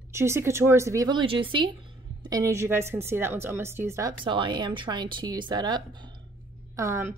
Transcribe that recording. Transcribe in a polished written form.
Juicy Couture's Viva La Juicy. And as you guys can see, that one's almost used up, so I am trying to use that up.